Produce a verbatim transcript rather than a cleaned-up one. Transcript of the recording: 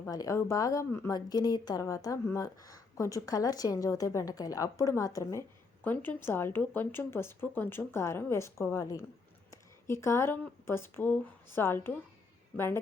అవి బాగా మగ్గిన తర్వాత మ కొంచెం కలర్ చేంజ్ అవుతాయి బెండకాయలు. అప్పుడు మాత్రమే కొంచెం సాల్టు, కొంచెం పసుపు, కొంచెం కారం వేసుకోవాలి. ఈ కారం, పసుపు, సాల్టు బెండ.